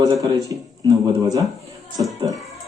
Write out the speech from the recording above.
वजा करायची? 90 वजा 70.